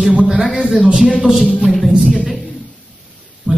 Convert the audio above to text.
Que votarán es de 257. Pues.